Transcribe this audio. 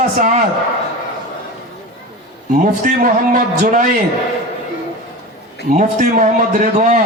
Saad, Mufti Mohammad Junaid, Mufti Mohammad Redwan.